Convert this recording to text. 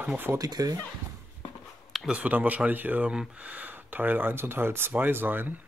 Warhammer 40k. Das wird dann wahrscheinlich Teil 1 und Teil 2 sein.